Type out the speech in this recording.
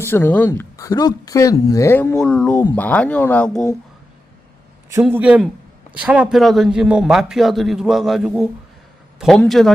는 그렇게 뇌물로 만연하고 중국의 삼합회라든지 뭐 마피아들이 들어와가지고 범죄.